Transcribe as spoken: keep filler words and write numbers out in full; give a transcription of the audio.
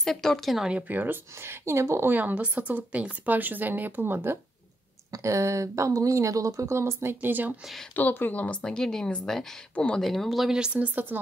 Hep dört kenar yapıyoruz. Yine bu oyamda satılık değil, sipariş üzerine yapılmadı. Ben bunu yine dolap uygulamasına ekleyeceğim. Dolap uygulamasına girdiğinizde bu modelimi bulabilirsiniz. Satın